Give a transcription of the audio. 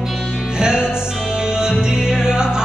Held so dear.